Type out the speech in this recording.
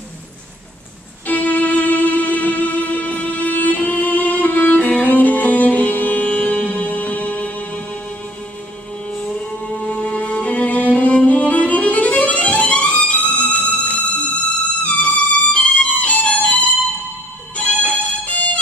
(no speech)